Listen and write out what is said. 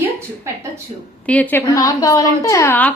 పెట్టచ్చు. తీయచ్చు. ఇప్పుడు నాకు కావాలంటే.